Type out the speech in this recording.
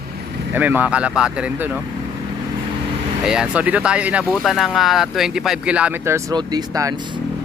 Eh, may mga kalapate rin doon, no? Ayan, so dito tayo inabutan ng 25 kilometers road distance.